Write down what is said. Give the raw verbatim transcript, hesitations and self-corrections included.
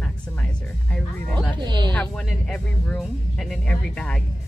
Maximizer. I really love it. I have one in every room and in every bag.